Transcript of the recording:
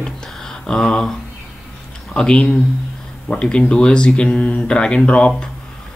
Again, what you can do is you can drag and drop.